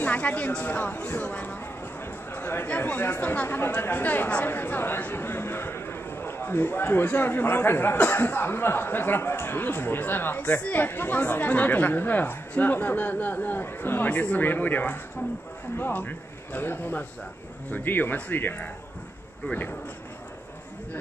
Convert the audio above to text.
拿下电机啊，这个完了。要不我们送到他们酒店对，先拍照。你左下是猫开始了，同志们，开始了。没有什么比赛吗？对。是哎，参加总决赛啊？那。你视频录一点吗？看不到。两个人托马斯啊。手机有没有试一点啊？录一点。